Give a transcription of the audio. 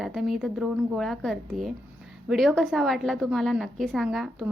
आता मी इथं द्रोण गोळा करते. व्हिडिओ कसा वाटला तुम्हाला नक्की सांगा.